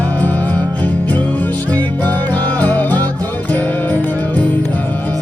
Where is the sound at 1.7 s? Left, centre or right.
Left.